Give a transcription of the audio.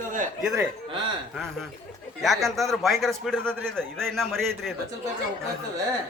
ಇದ್ರಿ. ಹಾ ಹಾ ಯಾಕಂತಂದ್ರ ಭಯಂಕರ ಸ್ಪೀಡ್ ಇರ್ತೈತ್ರಿ ಇದು. ಇದ ಇನ್ನ ಮರಿ ಐತ್ರಿ ಇದು. ಹೋಗ್ತದೆ.